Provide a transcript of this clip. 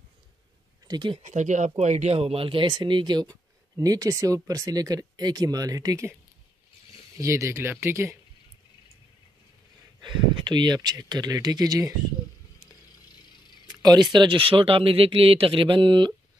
ठीक है, ताकि आपको आइडिया हो माल का, ऐसे नहीं कि नीचे से ऊपर से लेकर एक ही माल है, ठीक है। ये देख लें आप, ठीक है। तो ये आप चेक कर लें, ठीक है जी। और इस तरह जो शॉर्ट आपने देख लिया, ये तकरीबन।